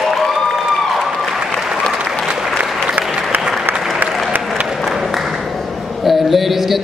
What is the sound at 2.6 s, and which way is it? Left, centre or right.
Applause, right.